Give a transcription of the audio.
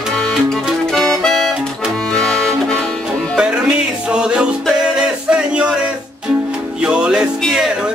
Con permiso de ustedes, señores, yo les quiero.